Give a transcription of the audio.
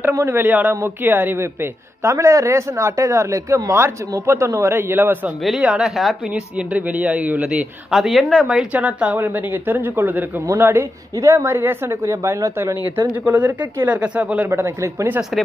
முன் வெளியான முக்கிய அறிவிப்பு. தமிழக ரேஷன் அட்டைதாரர்களுக்கு மார்ச் 31 வரை இலவசம். வெளியான ஹாப்பி நியூஸ் என்று வெளியாகியுள்ளது. அது என்ன மகிழ்ச்சியான தகவல் என்பதை நீங்கள் தெரிஞ்சு கொள்வதற்கு முன்னாடி இதே மாதிரி ரேஷனுக்குரிய பயனுள்ள தகவலை நீங்கள் தெரிஞ்சு கொள்வதற்கு கீழே இருக்க சப்ஸ்கிரைப் பட்டனை கிளிக் பண்ணி சப்ஸ்கிரைப்.